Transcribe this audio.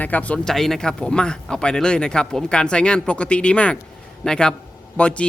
นะครับสนใจนะครับผมมาเอาไปได้เลยนะครับผมการใช้งานปกติดีมากนะครับบอจี